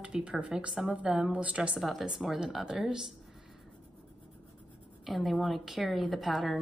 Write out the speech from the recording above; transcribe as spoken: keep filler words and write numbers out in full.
To be perfect. Some of them will stress about this more than others, and they want to carry the pattern.